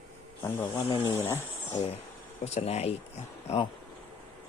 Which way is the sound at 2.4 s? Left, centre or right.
Left.